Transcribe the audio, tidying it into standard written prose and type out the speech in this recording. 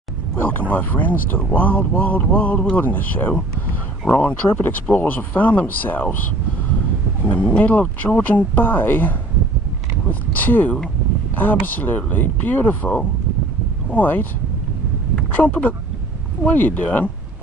Welcome, my friends, to the Wild, Wild, Wild Wilderness Show, where our intrepid explorers have found themselves in the middle of Georgian Bay with two absolutely beautiful white trumpeter. What are you doing?